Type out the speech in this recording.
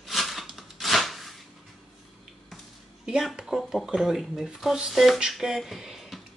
Jabłko pokroimy w kosteczkę.